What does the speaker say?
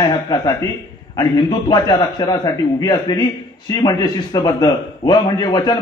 हक्कासाठी आणि हिंदुत्वाच्या रक्षणासाठी उभी असलेली शी म्हणजे शिस्तबद्ध, व म्हणजे वचन.